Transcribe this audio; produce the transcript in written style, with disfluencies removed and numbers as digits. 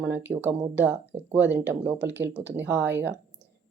మనకి ఒక ముద్ద ఎక్కువ తింటాం, లోపలికి వెళ్ళిపోతుంది హాయిగా.